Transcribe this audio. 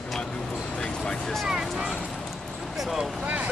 I do little things like this all the time. So.